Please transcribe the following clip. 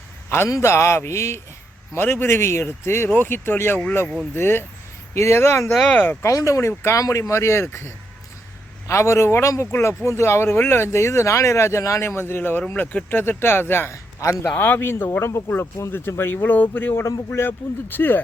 அந்த ஆவி மறுபிறவி எடுத்து ரோஹித் வழியாக உள்ளே பூந்து, இது ஏதோ அந்த கவுண்டமணி காமெடி மாதிரியே இருக்குது. அவர் உடம்புக்குள்ளே பூந்து அவர் வெளில இந்த இது நானே ராஜா நானே மந்திரியில் வரும்ல, கிட்டத்தட்ட அதுதான். அந்த ஆவி இந்த உடம்புக்குள்ளே பூந்துச்சு பாரு, இவ்வளோ பெரிய உடம்புக்குள்ளேயா பூந்துச்சு.